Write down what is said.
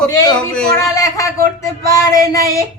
Baby পড়ালেখা করতে পারে না।